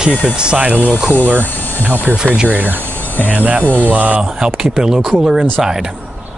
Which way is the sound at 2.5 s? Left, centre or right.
Right.